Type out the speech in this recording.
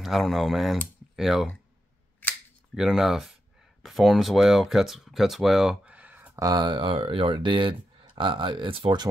I don't know, man. You know, good enough. Performs well, cuts well, or it did. It's 420.